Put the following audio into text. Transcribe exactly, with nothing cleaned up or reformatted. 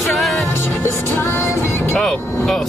Oh, oh,